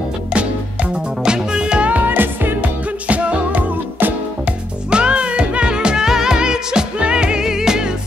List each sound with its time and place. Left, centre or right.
1.2 s music: right
2.0 s music: right
3.1 s music: right
4.9 s music: right